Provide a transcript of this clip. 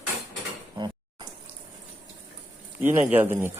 Hı. Yine geldin yık.